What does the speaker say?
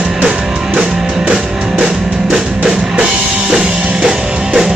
(no speech)